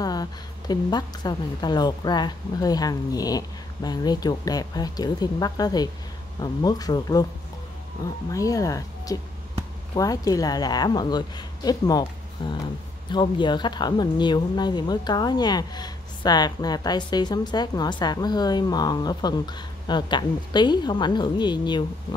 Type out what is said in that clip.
Thinh Bắc, sau này người ta lột ra nó hơi hằn nhẹ, bàn rê chuột đẹp ha, chữ Thinh Bắc đó thì mướt rượt luôn. Đó, máy là quá chi là đã mọi người. X1 hôm giờ khách hỏi mình nhiều, hôm nay thì mới có nha. Sạc nè, tay si sấm sét, ngõ sạc nó hơi mòn ở phần cạnh một tí, không ảnh hưởng gì nhiều.